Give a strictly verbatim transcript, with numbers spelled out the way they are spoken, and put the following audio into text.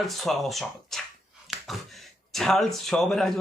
Charles Sobhraj.